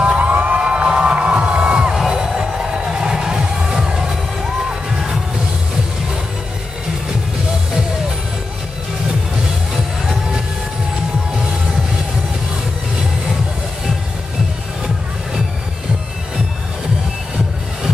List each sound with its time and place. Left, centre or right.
0.0 s crowd: right
0.3 s crowd: right; by 4.0 s centre
4.1 s a sound: centre